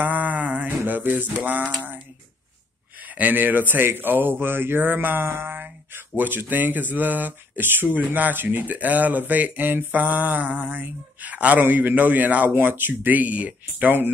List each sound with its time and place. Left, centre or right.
0.0 s mantra: right
0.7 s music: right
3.2 s speech: right